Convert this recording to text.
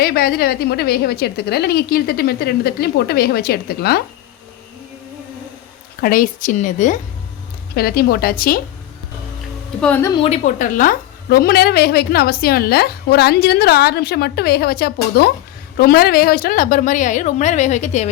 பேட்சில் எல்லாத்தையும் போட்டு வேக வச்சு எடுத்துக்கிறேன். இல்லை நீங்கள் கீழ் தட்டு மேல் ரெண்டு தட்டுலையும் போட்டு வேக வச்சு எடுத்துக்கலாம். கடைசி சின்னது. இப்போ எல்லாத்தையும் போட்டாச்சு. இப்போ வந்து மூடி போட்டுடலாம். ரொம்ப நேரம் வேக வைக்கணும்னு அவசியம் இல்லை. ஒரு 5லேருந்து ஒரு 6 நிமிஷம் மட்டும் வேக வச்சா போதும். ரொம்ப நேரம் வேக வச்சிட்டாலும் ரப்பர் மாதிரி ஆயிடும். ரொம்ப நேரம் வேக வைக்க தேவை.